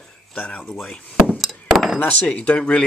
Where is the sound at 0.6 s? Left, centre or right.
Centre.